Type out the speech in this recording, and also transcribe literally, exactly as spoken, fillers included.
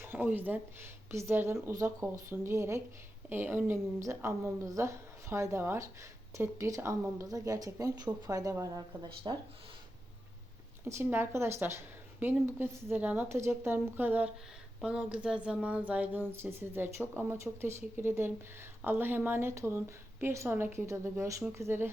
O yüzden bizlerden uzak olsun diyerek e, önlemimizi almamızda fayda var. Tedbir almamızda gerçekten çok fayda var arkadaşlar. Şimdi arkadaşlar, benim bugün sizlere anlatacaklarım bu kadar. Bana o güzel zaman ayırdığınız için sizlere çok ama çok teşekkür ederim. Allah'a emanet olun. Bir sonraki videoda görüşmek üzere.